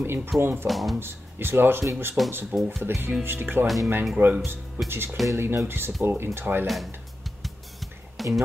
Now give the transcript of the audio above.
In prawn farms is largely responsible for the huge decline in mangroves, which is clearly noticeable in Thailand. In